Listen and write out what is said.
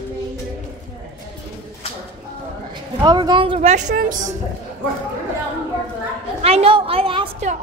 Oh, we're going to the restrooms? I know, I asked her.